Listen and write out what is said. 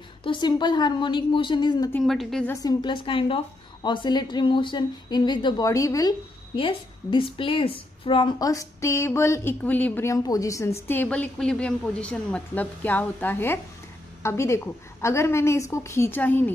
तो simple harmonic motion is nothing but it is the simplest kind of oscillatory motion in which the body will, yes, displace from a stable equilibrium position. Stable equilibrium position मतलब क्या होता है? अभी देखो, अगर मैंने इसको खींचा ही नहीं।